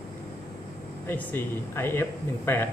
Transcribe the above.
ไอ้ 4 IF 18